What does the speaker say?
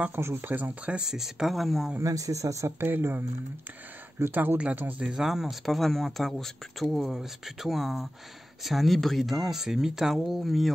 Quand je vous le présenterai, c'est pas vraiment, même si ça s'appelle le tarot de la danse des âmes, c'est pas vraiment un tarot, c'est plutôt un hybride, hein, c'est mi-tarot,